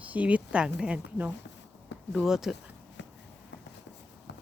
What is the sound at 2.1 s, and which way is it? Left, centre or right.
Speech, centre.